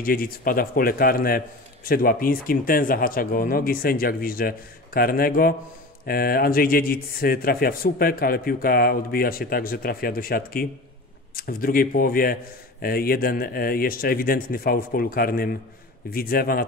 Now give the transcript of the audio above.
Dziedzic wpada w pole karne przed Łapińskim, ten zahacza go o nogi, sędzia gwizdże karnego. Andrzej Dziedzic trafia w słupek, ale piłka odbija się tak, że trafia do siatki. W drugiej połowie jeden jeszcze ewidentny faul w polu karnym Widzewa.